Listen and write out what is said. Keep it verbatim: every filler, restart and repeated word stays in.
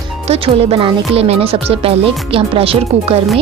तो छोले बनाने के लिए मैंने सबसे पहले यहाँ प्रेशर कुकर में।